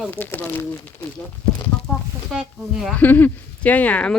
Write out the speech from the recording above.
กูก็บ่อยู่ซื่อๆ เนาะ ก๊อกๆ แก๊กๆ อย่างเงี้ย เสียหญ้า